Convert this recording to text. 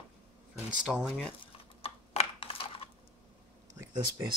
for installing it. Like this, basically.